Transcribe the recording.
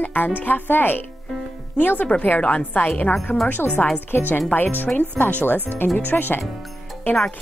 And cafe. Meals are prepared on site in our commercial-sized kitchen by a trained specialist in nutrition. In our